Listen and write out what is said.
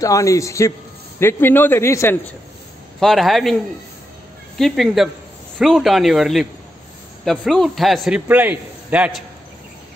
On his hip. Let me know the reasons for keeping the flute on your lip. The flute has replied that.